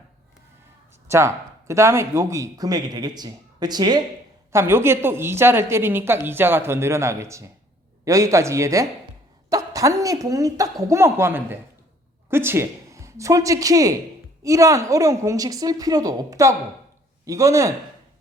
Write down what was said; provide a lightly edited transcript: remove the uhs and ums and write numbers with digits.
자, 그 다음에 여기 금액이 되겠지. 그치? 다음 여기에 또 이자를 때리니까 이자가 더 늘어나겠지. 여기까지 이해돼? 딱 단리, 복리 딱 그거만 구하면 돼. 그치? 솔직히 이러한 어려운 공식 쓸 필요도 없다고. 이거는.